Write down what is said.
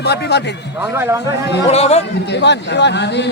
บอลพี่บอลผิดระวังด้วยระวังด้วยพี่บอลพี่บอล